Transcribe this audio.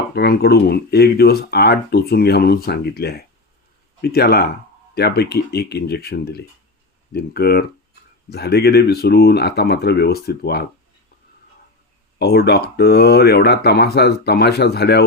डॉक्टरांकडून एक दिवस आड टोचून घ्या म्हणून सांगितले आहे. मी त्याला त्यापैकी एक इंजेक्शन दिले. दिनकर, झाले गेले विसरून आता मात्र व्यवस्थित वाग. अहो डॉक्टर, एवढा तमाशा झाल्यावर.